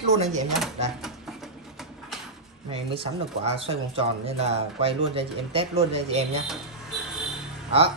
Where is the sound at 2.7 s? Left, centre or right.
Centre.